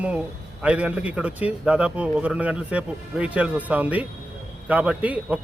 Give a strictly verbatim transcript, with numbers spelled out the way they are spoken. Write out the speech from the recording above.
ఐదు గంటలకి ఇక్కడ వచ్చి దాదాపు ఒక రెండు గంటల సేపు వెయిట్ చేయాల్సి వస్తూ ఉంది. కాబట్టి.